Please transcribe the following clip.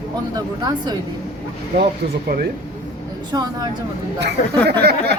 Onu da buradan söyleyeyim. Ne yaptınız o parayı? Şu an harcamadım daha.